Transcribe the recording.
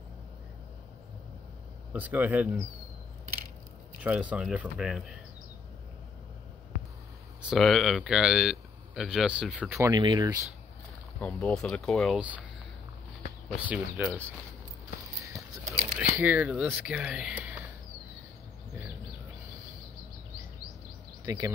Let's go ahead and try this on a different band. So I've got it adjusted for 20 meters on both of the coils. Let's see what it does. So over here to this guy. And I think I